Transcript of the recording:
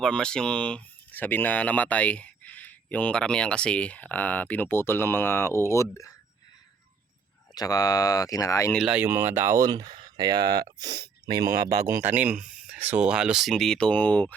Farmers, yung sabi na namatay, yung karamihan kasi pinuputol ng mga uod. At saka kinakain nila yung mga dahon. Kaya may mga bagong tanim. So halos hindi ito.